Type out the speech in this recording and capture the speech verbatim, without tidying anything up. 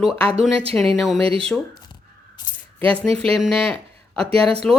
આદુને છીણીને ઉમેરીશું. ગેસની ફ્લેમને અત્યારે સ્લો.